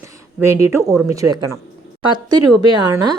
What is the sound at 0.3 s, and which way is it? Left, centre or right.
Speech, centre.